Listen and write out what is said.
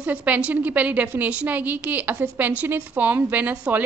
Suspension की पहली definition आएगी कि a suspension is formed when a solid।